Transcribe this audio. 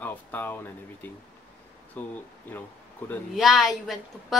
Out of town and everything. So, you know, couldn't. Yeah, you went to